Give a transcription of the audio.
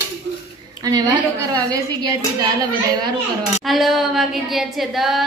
અને વારું કરવા બેસી ગયા છીએ, તો હાલો બધા વારું કરવા. હાલો, વાગી ગયા છે 10.